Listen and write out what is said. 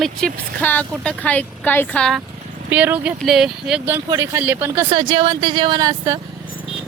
मी chips खा, कुठं खाय काय खा, पेरू घेतले, एक दोन फोडे खाल्ले, पण कसं जेवण ते जेवण असतं.